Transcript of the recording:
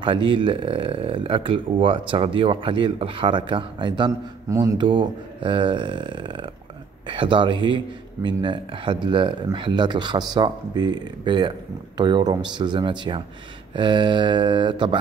قليل الأكل والتغذية وقليل الحركة أيضا منذ إحضاره من أحد المحلات الخاصة ببيع الطيور ومستلزماتها. طبعا.